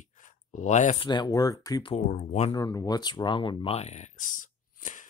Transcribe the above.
Laughing at work, people were wondering what's wrong with my ass.